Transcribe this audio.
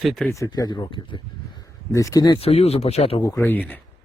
35 років. Десь кінець Союзу, початок України.